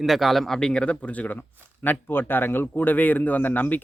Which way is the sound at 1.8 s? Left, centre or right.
Left.